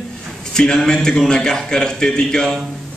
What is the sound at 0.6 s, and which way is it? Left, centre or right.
A man's voice, centre.